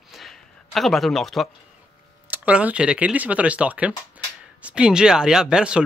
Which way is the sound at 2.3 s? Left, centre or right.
Right.